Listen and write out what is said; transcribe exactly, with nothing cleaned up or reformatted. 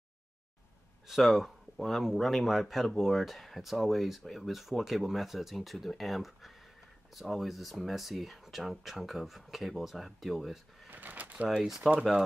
So when I'm running my pedal board, it's always with four cable methods into the amp. It's always this messy junk chunk of cables I have to deal with. So I thought about.